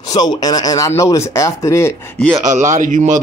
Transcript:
So, and I noticed after that, yeah, a lot of you